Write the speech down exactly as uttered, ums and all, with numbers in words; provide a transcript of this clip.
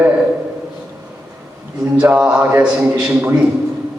인자하게 생기신 분이.